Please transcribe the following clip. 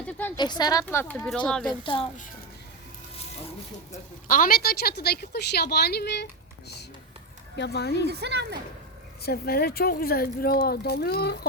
Eser atlattı Birol abi. Bir tane kuş. Ahmet, o çatıdaki kuş yabani mi? Yabani. İndirsene Ahmet. Sefere çok güzel bir hava dalıyor.